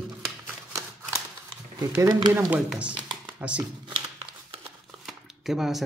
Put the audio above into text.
Que queden bien envueltas, así. ¿Qué va a hacer?